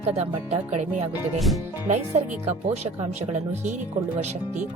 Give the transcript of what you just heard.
ಮಟ್ಟ ಕಡಿಮೆಯಾಗುತ್ತದೆ. ನೈಸರ್ಗಿಕ ಪೋಷಕಾಂಶಗಳನ್ನು ಹೀರಿಕೊಳ್ಳುವ ಶಕ್ತಿ.